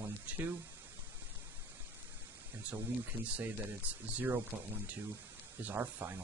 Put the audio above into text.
12, and so we can say that it's 0.12 is our final.